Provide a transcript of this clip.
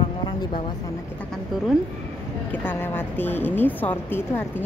Orang-orang di bawah sana, kita akan turun, kita lewati ini. Sorti itu artinya.